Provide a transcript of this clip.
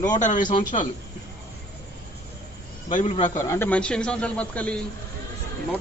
120 సంవత్సరాలు బైబిల్ ప్రకారం. అంటే మనిషి ఎన్ని సంవత్సరాలు బతకాలి?